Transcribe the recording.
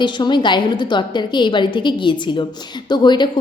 সময় গায়ে হলুদের তত্ত্বে আর কি এই বাড়ি থেকে গিয়েছিল। তো ঘড়িটা খুব।